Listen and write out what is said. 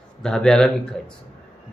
धाब्याला विकायचं.